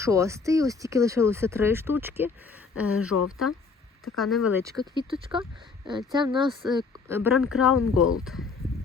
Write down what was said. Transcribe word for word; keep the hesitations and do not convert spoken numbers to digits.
Шостий, ось тільки лишилося три штучки, е, жовта, така невеличка квіточка. Е, Це в нас бренд Crown Gold.